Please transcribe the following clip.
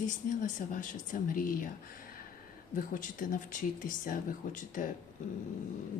Здійснилася ваша ця мрія. Ви хочете навчитися, ви хочете.